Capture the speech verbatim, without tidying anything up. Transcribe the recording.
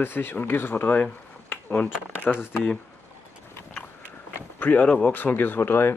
Und G S V drei und das ist die Pre-Order Box von G S V drei.